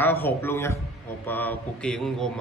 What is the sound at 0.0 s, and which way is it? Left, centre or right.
Speech, centre.